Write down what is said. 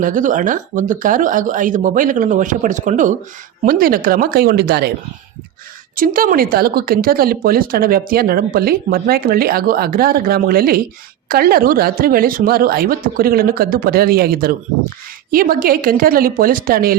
ನಗದು ಹಣ, ಒಂದು ಕಾರು ಹಾಗೂ 5 ಮೊಬೈಲ್ಗಳನ್ನು ವಶಪಡಿಸಿಕೊಂಡು ಮುಂದಿನ ಕ್ರಮ ಕೈಗೊಂಡಿದ್ದಾರೆ. ಚಿಂತಾಮಣಿ ತಾಲೂಕು ಕೆಂಚಾರ್ಲಹಳ್ಳಿ ಪೊಲೀಸ್ ಠಾಣಾ ವ್ಯಾಪ್ತಿಯ ನಡಂಪಲ್ಲಿ, ಮರ್ನಾಯಕನಹಳ್ಳಿ ಹಾಗೂ ಅಗ್ರಹಾರ ಗ್ರಾಮಗಳಲ್ಲಿ ಕಳ್ಳರು ರಾತ್ರಿ ವೇಳೆ ಸುಮಾರು 50 ಕುರಿಗಳನ್ನು ಕದ್ದು ಪರಾರಿಯಾಗಿದ್ದರು. ಈ ಬಗ್ಗೆ ಕೆಂಚಾರ್ಲಹಳ್ಳಿ ಪೊಲೀಸ್ ಠಾಣೆಯಲ್ಲಿ.